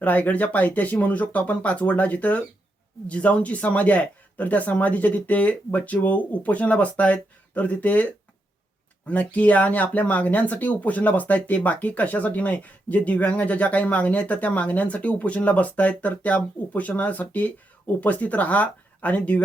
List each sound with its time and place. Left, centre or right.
0.0 s speech: left
9.0 s speech: left